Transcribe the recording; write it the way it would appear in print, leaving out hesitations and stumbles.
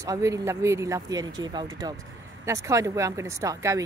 I really love, really love the energy of older dogs. That's kind of where I'm going to start going.